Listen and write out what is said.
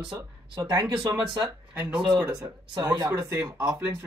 Also. So thank you so much, sir. And notes కూడా sir, notes కూడా same offline.